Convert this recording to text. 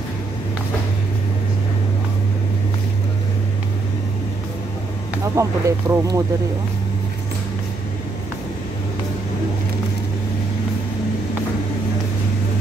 Apa po promo diri oh.